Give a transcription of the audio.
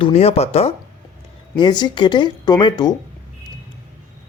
ধনিয়া পাতা, নিয়েছি কেটে টমেটো।